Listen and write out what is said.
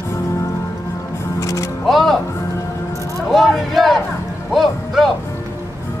Hvala! Domovini vjera! Pozdrav!